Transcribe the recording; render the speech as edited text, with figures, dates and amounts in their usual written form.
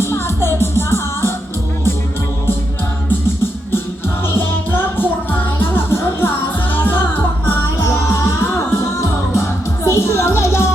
มาเต็มนะคะ สีแดงเริ่มควงไม้แล้วค่ะคุณนุ่นค่ะสีแดงเริ่มควงไม้แล้ว สีเขียวอย่ายอ